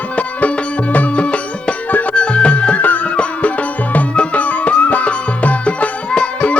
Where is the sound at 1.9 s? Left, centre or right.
Left.